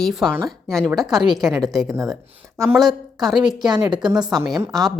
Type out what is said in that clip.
ബീഫാണ് ഞാനിവിടെ കറി വയ്ക്കാൻ എടുത്തേക്കുന്നത്. നമ്മൾ കറി വയ്ക്കാൻ എടുക്കുന്ന സമയം ആ